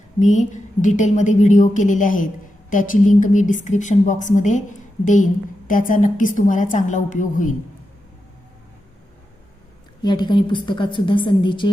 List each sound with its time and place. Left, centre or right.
0.2 s a woman's voice: left
10.0 s a woman's voice: centre